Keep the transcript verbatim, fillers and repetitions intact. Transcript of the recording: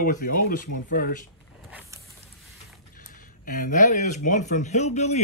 With the oldest one first. And that is one from Hillbilly.